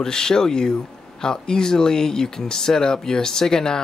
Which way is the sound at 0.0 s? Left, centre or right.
Left.